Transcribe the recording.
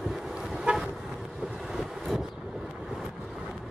(no speech)